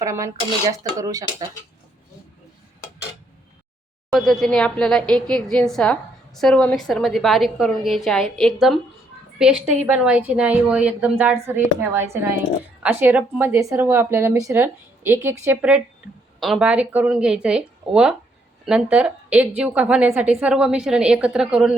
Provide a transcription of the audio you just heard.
प्रमाण कमी जास्त करू शकता. पद्धतीने आपल्याला एक एक जिन्सा सर्व मिक्सरमध्ये बारीक करून घ्यायचे आहेत. एकदम पेस्टही बनवायची नाही व एकदम जाडसरही ठेवायचे नाही. असे रफमध्ये सर्व आपल्याला मिश्रण एक एक सेपरेट बारीक करून घ्यायचं आहे व नंतर एक जीव होण्यासाठी सर्व मिश्रण एकत्र करून.